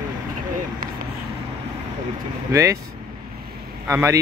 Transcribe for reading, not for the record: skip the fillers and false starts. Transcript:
¿Ves? Amarillo.